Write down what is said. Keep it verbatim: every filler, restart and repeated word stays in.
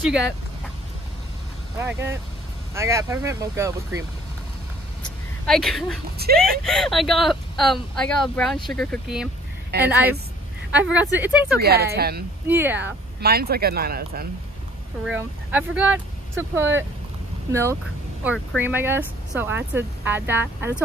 You get? What I get? I got peppermint mocha with cream. I got, I got um I got a brown sugar cookie, and, and I I forgot to. It tastes okay. three out of ten. Yeah. Mine's like a nine out of ten. For real. I forgot to put milk or cream, I guess. So I had to add that. I had to.